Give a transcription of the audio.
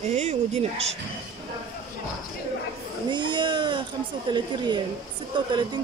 اهي، ودي نقش 135 ريال، 36.